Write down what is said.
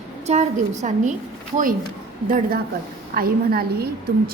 4 दिवसांनी होईन धडधाकट. आई म्हणाली, तुमची.